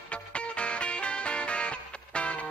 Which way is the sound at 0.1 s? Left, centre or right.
Left.